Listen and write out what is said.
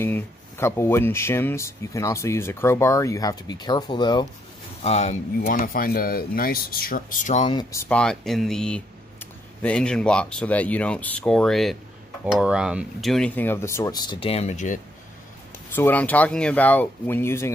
A couple wooden shims. You can also use a crowbar. You have to be careful though. You want to find a nice strong spot in the engine block so that you don't score it or do anything of the sorts to damage it. So what I'm talking about when using